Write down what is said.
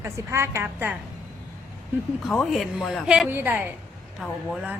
กสิพากลับจ้ะ เขาเห็นบ่ล่ะ เฮ็ดคุยได้ เฒ่าโบราณ